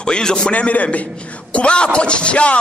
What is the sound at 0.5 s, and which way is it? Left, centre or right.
A man's voice, left.